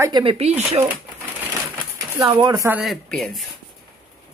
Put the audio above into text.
Ay, que me pincho la bolsa de pienso.